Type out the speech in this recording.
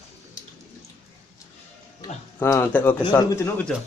అంతే, okay sir. నువ్వు కూర్చో.